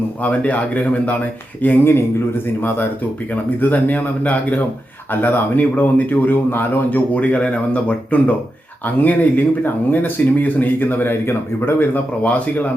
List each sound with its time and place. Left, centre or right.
0.2 s a man's voice: left
1.6 s a man's voice: left